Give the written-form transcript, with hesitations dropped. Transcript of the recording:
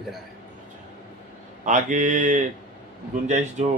रहा है। आगे गुंजाइश जो।